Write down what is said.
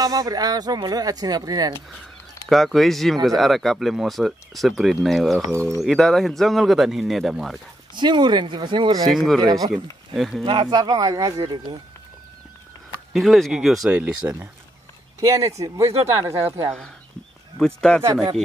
Kaku isim kus ara kaple moso seprit nai, oho. Ida da hin jungle ko tan hinne da marka. Singur ren, singur ren. Singur res kin. Na chapang ngaji re ki. Nikles ki kyo sai lisan. Phiane chi, buj do tan sa phia. Buj tan na ki.